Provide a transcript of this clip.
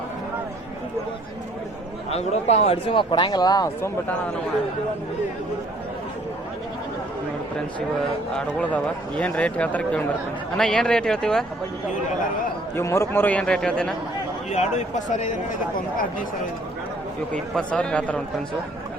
ಅದು ಬಿಡಪ್ಪ, ಅವ ಅಡಿಸಿ ಕೊಡಂಗಿಲ್ಲ, ಸುಮ್ ಬಿಟ್ಟಾನ ನಾವು. ನೋಡಿ ಫ್ರೆಂಡ್ಸ್, ಇವ ಆಡುಗಳದಾವ. ಏನು ರೇಟ್ ಹೇಳ್ತಾರೆ ಕೇಳಿ ಬರ್ತೀನಿ. ಅಣ್ಣ, ಏನು ರೇಟ್ ಹೇಳ್ತೀವ ಇವು? ಮೂರಕ್ಕೆ ಮೂರು ಏನು ರೇಟ್ ಹೇಳ್ತೇನೆ? ಈ ಎರಡು 20,000 ಇದೆ, ಇದಕ್ಕೆ ಒಂದು 15,000 ಇದೆ. ಇವಕ್ಕೆ 20,000 ಹೇಳ್ತಾರೆ ಒಂದು ಫ್ರೆಂಡ್ಸು.